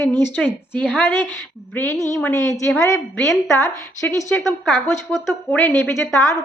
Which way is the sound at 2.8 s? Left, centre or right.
Left.